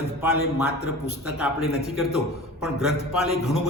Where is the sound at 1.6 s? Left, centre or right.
Left.